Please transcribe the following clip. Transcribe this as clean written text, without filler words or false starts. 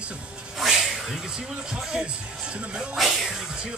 You can see where the puck is. It's in the middle of the ice, and you can see the